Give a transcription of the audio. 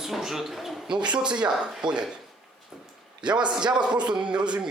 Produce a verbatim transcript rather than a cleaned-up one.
Все вже ответил. Ну, все це як понять? Я вас, я вас просто не розумію.